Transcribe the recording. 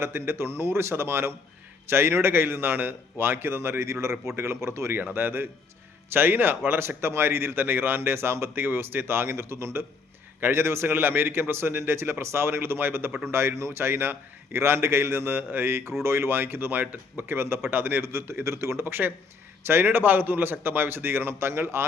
ത്തിന്റെ 90% ചൈനയുടെ കയ്യിൽ നിന്നാണ് വാങ്ങിയതെന്ന രീതിയിലുള്ള റിപ്പോർട്ടുകളും പുറത്തു വരികയാണ്. അതായത് ചൈന വളരെ ശക്തമായ രീതിയിൽ തന്നെ ഇറാന്റെ സാമ്പത്തിക വ്യവസ്ഥയെ താങ്ങി നിർത്തുന്നുണ്ട്. കഴിഞ്ഞ ദിവസങ്ങളിൽ അമേരിക്കൻ പ്രസിഡന്റിന്റെ ചില പ്രസ്താവനകൾ ഇതുമായി ബന്ധപ്പെട്ടുണ്ടായിരുന്നു. ചൈന ഇറാന്റെ കയ്യിൽ നിന്ന് ഈ ക്രൂഡ് ഓയിൽ വാങ്ങിക്കുന്നതുമായിട്ട് ഒക്കെ ബന്ധപ്പെട്ട് അതിനെ എതിർത്തുകൊണ്ട്. പക്ഷേ ചൈനയുടെ ഭാഗത്തു നിന്നുള്ള ശക്തമായ വിശദീകരണം, തങ്ങൾ ആ